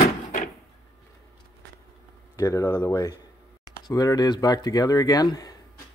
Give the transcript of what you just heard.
Get it out of the way. So there it is back together again.